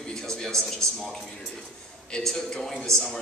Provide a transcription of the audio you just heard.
Because we have such a small community. It took going to somewhere.